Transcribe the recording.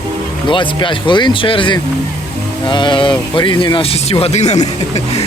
25 хвилин в черзі. Порівняно з 6 годинами.